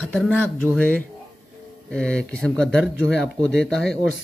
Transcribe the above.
ख़तरनाक जो है किस्म का दर्द जो है आपको देता है। और।